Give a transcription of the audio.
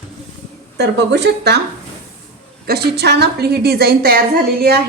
तर बघू शकता कशी छान आपली ही डिझाईन तयार झालेली आहे.